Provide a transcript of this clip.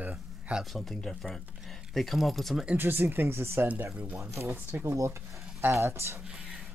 Have something different. They come up with some interesting things to send everyone. But let's take a look at.